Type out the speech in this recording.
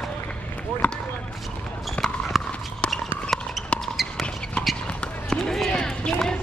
4-3-1.